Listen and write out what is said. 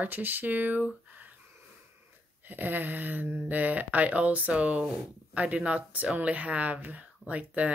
Tissue. And I did not only have like the